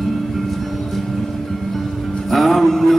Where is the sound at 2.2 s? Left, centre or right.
Centre.